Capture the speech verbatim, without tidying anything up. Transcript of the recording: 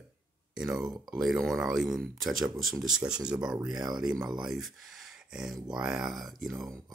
You know, later on, I'll even touch up on some discussions about reality in my life and why I, you know,